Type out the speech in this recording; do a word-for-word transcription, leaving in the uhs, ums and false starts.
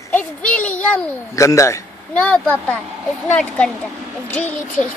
It's really yummy. गंदा है। No, Papa, it's not ganda. It's really tasty.